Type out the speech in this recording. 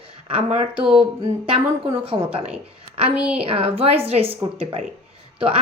আমার তো তেমন কোনো ক্ষমতা নাই, আমি ভয়েস রেজ করতে পারি। তো।